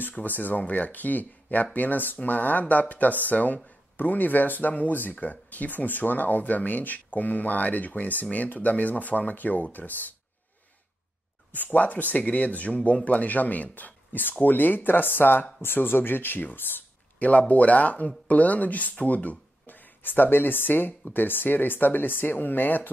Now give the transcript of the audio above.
Isso que vocês vão ver aqui é apenas uma adaptação para o universo da música, que funciona, obviamente, como uma área de conhecimento da mesma forma que outras. Os 4 segredos de um bom planejamento. Escolher e traçar os seus objetivos. Elaborar um plano de estudo. Estabelecer, o terceiro é estabelecer um método.